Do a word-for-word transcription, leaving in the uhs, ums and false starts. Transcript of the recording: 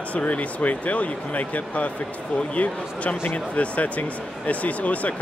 That's a really sweet deal. You can make it perfect for you. Jumping into the settings, ASUS also